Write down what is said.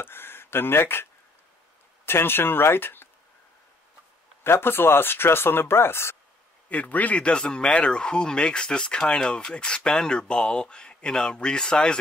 The neck tension, right? That puts a lot of stress on the brass. It really doesn't matter who makes this kind of expander ball in a resizing.